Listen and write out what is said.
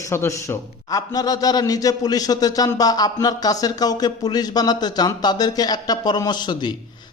সদস্য। আপনারা যারা নিজে পুলিশ হতে চান বা আপনার কাছের কাউকে পুলিশ বানাতে চান, তাদেরকে একটা পরামর্শ দিই।